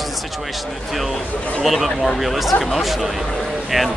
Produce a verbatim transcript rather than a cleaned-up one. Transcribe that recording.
A situation that feel a little bit more realistic emotionally. And